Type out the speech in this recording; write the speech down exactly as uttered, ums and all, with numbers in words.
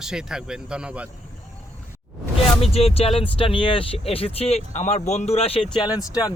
পাশেই থাকবেন। ধন্যবাদ। আমি যে চ্যালেঞ্জটা নিয়ে এস- এসেছি, আমার বন্ধুরা সেই চ্যালেঞ্জটা।